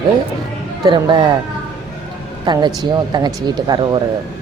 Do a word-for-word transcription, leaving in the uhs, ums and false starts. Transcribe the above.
திரும்ப தங்கச்சியும் தங்கச்சி வீட்டுக்காரரும் ஒரு.